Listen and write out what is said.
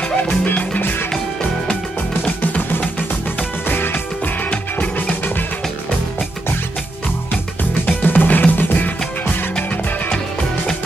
(no speech)